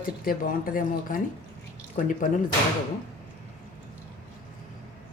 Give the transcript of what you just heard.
చెప్తే బాగుంటుందేమో కానీ కొన్ని పనులు జరగవు.